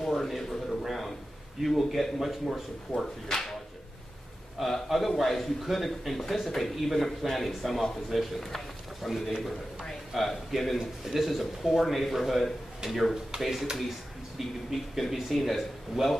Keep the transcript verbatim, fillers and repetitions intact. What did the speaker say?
Poorer neighborhood around, you will get much more support for your project. Uh, otherwise, you could anticipate, even in planning, some opposition Right. from the neighborhood. Right. Uh, given this is a poor neighborhood and you're basically be, be, gonna be seen as well.